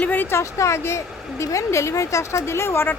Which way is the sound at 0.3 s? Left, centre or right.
Left.